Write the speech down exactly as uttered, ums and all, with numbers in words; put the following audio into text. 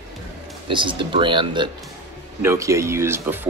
This is the brand that Nokia used before.